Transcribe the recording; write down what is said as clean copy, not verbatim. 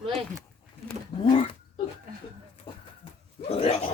เลย